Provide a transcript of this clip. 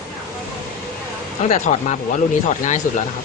ตั้งแต่ถอดมาผมว่ารุ่นนี้ถอดง่ายสุดแล้วนะครับ